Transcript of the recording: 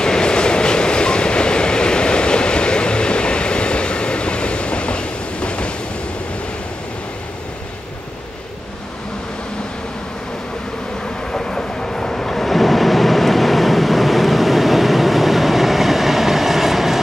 (no speech)